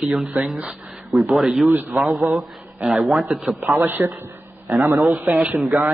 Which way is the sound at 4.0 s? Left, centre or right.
Right.